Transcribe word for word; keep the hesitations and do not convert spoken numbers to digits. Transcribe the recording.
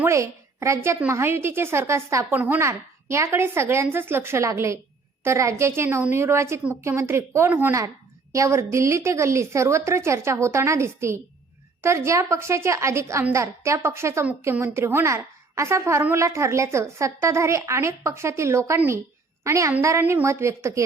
मुळे राज्यात महायुतीचे सरकार स्थापन होणार याकडे सगळ्यांचंच लक्ष लागलंय. तर राज्याचे नवनिर्वाचित मुख्यमंत्री कोण होणार यावर दिल्ली ते गल्ली सर्वत्र चर्चा होताना दिसते. तर ज्या पक्षाचे अधिक आमदार त्या पक्षाचा मुख्यमंत्री होणार असा फॉर्म्युला ठरल्याचं सत्ताधारी अनेक पक्षातील लोकांनी आणि आमदारांनी मत व्यक्त केलं.